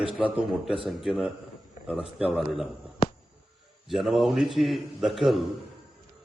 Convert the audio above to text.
ऑगस्टला तो मोठ्या संख्येनं रस्त्यावर आलेला होता. जनभावनेची दखल.